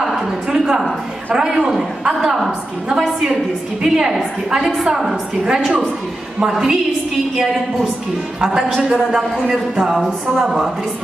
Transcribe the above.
Тюльган, районы Адамовский, Новосергиевский, Беляевский, Александровский, Грачевский, Матвеевский и Оренбургский, а также города Кумертау, Салават,